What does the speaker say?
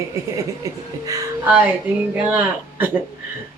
Ay, tingin ka nga.